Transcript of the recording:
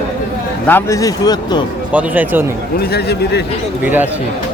দাম দিয়েছি 74। কত চাইছে উনি? উনি চাইছে 82। 82।